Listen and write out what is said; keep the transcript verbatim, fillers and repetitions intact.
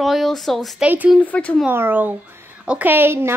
Royale, so stay tuned for tomorrow. Okay, now.